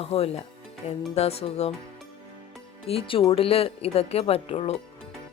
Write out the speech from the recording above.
എന്താ സുഖം! ഈ ചൂടിൽ ഇതൊക്കെ പറ്റുള്ളൂ.